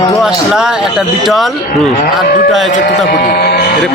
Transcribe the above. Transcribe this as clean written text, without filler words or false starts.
দোআঁশলা, একটা বিটল আর দুটো হয়েছে তোতাপুরি। এটা।